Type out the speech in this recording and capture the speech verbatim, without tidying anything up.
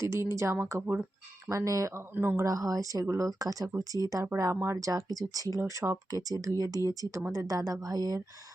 প্রতিদিন জামা কাপড় মানে নোংরা হয়, সেগুলো কাচাকুচি, তারপরে আমার যা কিছু ছিল সব কেচে ধুয়ে দিয়েছি তোমাদের দাদা ভাইয়ের।